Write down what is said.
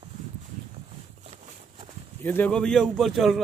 ये देखो भैया ऊपर चढ़ रहा।